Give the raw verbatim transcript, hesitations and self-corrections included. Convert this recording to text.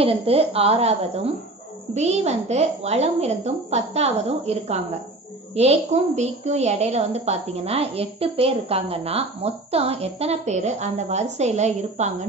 இருந்து ஆறாவதும் பி வந்து வலம் இருந்தும் பத்தாவதும் இருக்காங்க. ஏக்கும் பிக்கும் இடையில வந்து பார்த்தீங்கன்னா எட்டு பேர் இருக்காங்கன்னா மொத்தம் எத்தனை பேர் அந்த வரிசையில் இருப்பாங்கன்னு.